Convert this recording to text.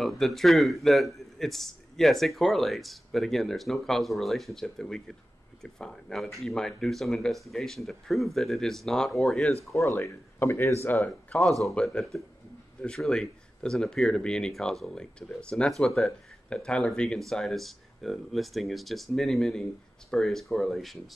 The yes, it correlates, but again, there's no causal relationship that we could find. Now, you might do some investigation to prove that it is not or is correlated. I mean, is causal, but there's really doesn't appear to be any causal link to this. And that's what that Tyler Vegan site is listing, is just many, many spurious correlations.